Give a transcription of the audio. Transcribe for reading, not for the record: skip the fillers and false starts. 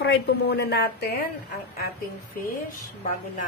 Fry po muna natin ang ating fish bago